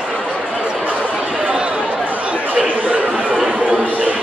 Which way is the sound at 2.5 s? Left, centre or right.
Right.